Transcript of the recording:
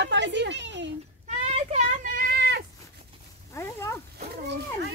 Sini. Hai Kak Anas. Ayo.